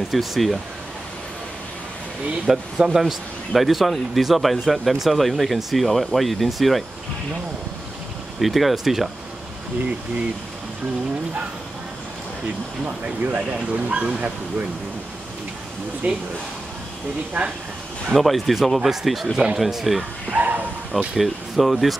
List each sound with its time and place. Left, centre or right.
0.1 s a man's voice: centre
2.4 s a man's voice: centre
8.4 s a man's voice: centre
12.8 s speech: right
16.0 s speech: right
18.1 s a man's voice: centre
20.0 s bow-wow: right
21.1 s a man's voice: centre